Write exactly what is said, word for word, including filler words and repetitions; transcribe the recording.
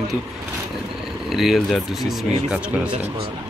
কিন্তু রিয়েল জারদোসি স্প্রিংয়ের কাজ করা আছে।